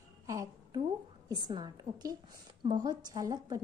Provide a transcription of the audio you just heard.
Act too smart. Okay, बहुत चालाक।